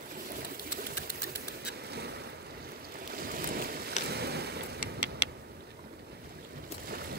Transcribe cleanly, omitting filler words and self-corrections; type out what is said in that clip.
(no speech)